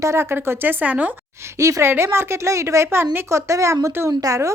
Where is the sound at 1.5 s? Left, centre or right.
Right.